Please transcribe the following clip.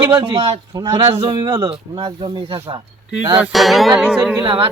কি বলছিস? সোনার জমি বলো। সোনার জমি চাচা। ঠিক আছে। তাহলে চলে গেলাম। আর।